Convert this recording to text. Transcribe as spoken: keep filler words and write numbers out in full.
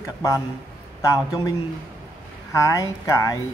Các bạn tạo cho mình hai cái.